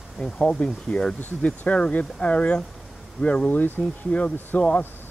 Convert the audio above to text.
And holding here. This is the target area. We are releasing here the psoas.